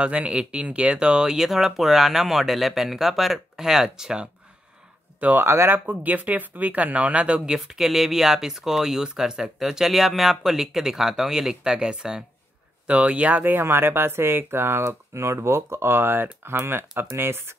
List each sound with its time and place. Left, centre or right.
0.0 s speech: right
5.4 s speech: right
5.9 s speech: right; by 12.2 s centre
12.8 s speech: right
13.4 s speech: right
13.7 s speech: right
14.9 s speech: right